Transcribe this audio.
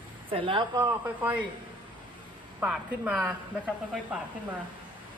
เสร็จแล้วก็ค่อยๆปาดขึ้นมานะครับ ค่อยๆปาดขึ้นมา